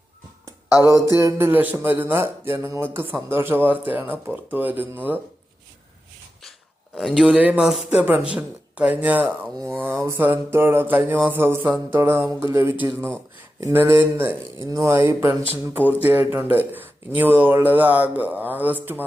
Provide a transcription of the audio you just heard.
62 ലക്ഷം വരുന്ന ജനങ്ങൾക്ക് സന്തോഷ വാർത്തയാണ് പുറത്തു വരുന്നത്. ജൂലൈ മാസത്തെ പെൻഷൻ കഴിഞ്ഞ മാസം അവസാനത്തോടെ നമുക്ക് ലഭിച്ചിരുന്നു. ഇന്നലെ ഇന്നുമായി പെൻഷൻ പൂർത്തിയായിട്ടുണ്ട്. ഇനി ഉള്ളത് ആഗസ്റ്റ്.